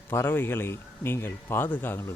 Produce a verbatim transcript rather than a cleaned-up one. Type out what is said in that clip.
பறவைகளை நீங்கள் பாதுகாருங்கள்.